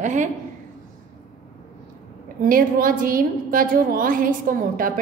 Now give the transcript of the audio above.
है। निर्रजीम का जो रॉ है इसको मोटा।